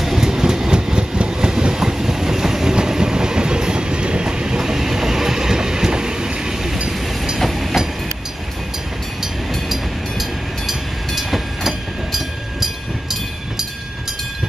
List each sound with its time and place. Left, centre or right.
0.0 s train: centre
7.3 s train: centre
10.7 s train: centre